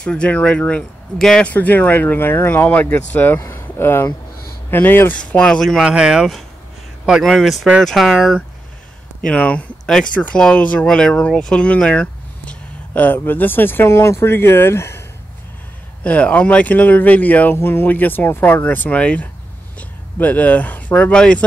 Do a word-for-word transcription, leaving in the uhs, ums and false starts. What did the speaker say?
For generator and gas for generator in there and all that good stuff. Um, and any other supplies we might have, like maybe a spare tire, you know, extra clothes or whatever, we'll put them in there. Uh, but this thing's coming along pretty good. Uh, I'll make another video when we get some more progress made. But uh, for everybody,